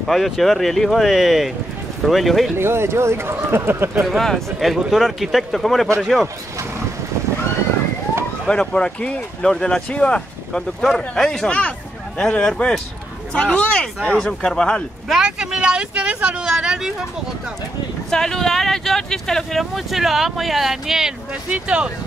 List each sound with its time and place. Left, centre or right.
0.0 s speech: centre
2.5 s speech: right
4.2 s speech: centre
8.5 s speech: centre
15.0 s speech: centre
18.1 s speech: centre
21.5 s speech: centre